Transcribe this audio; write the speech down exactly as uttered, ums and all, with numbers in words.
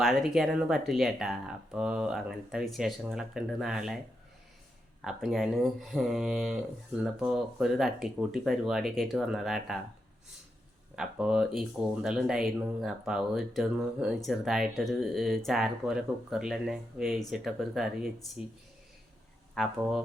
പോവാതിരിക്കാനൊന്നും പറ്റില്ല കേട്ടാ. അപ്പോൾ അങ്ങനത്തെ വിശേഷങ്ങളൊക്കെ ഉണ്ട് നാളെ. അപ്പം ഞാൻ ഇന്നിപ്പോൾ ഒരു തട്ടിക്കൂട്ടി പരിപാടിയൊക്കെ ആയിട്ട് വന്നതാട്ടാ. അപ്പോൾ ഈ കൂന്തളുണ്ടായിരുന്നു. അപ്പോൾ അത് ഇട്ടൊന്ന് ചെറുതായിട്ടൊരു ചാറ് പോലെ കുക്കറിൽ തന്നെ വേവിച്ചിട്ടൊക്കെ ഒരു കറി വെച്ച്. അപ്പോൾ.